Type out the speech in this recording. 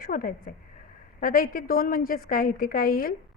शोधायचं आहे. आता इथे 2 म्हणजेच काय, इथे काय येईल?